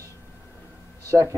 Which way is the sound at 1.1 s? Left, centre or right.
Right.